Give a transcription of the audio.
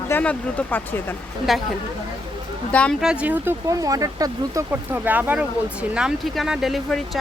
দেন আর দ্রুত পাঠিয়ে দেন। দেখেন, দামটা যেহেতু কম, অর্ডারটা দ্রুত করতে হবে। আবারও বলছি, নাম, ঠিকানা, ডেলিভারি।